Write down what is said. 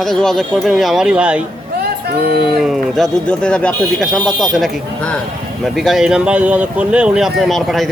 সাথে যোগাযোগ করবেন, উনি আমারই ভাই। যা দূর দূরান্তে যাবে, আপনার বিকাশ নাম্বার তো আছে নাকি? হ্যাঁ। না, বিকাশ এই নাম্বারে যোগাযোগ করলে উনি আপনার মাল পাঠাই।